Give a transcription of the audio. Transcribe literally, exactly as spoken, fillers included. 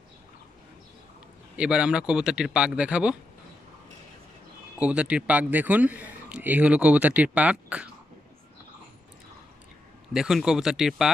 এবার আমরা কবুতরটির পাক দেখাবো। কবুতরটির পাক দেখুন, এই হলো কবুতরটির পাক। দেখুন কবুতরটির পাক।